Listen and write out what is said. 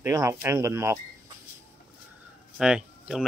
Tiểu học An Bình 1. Đây, trong.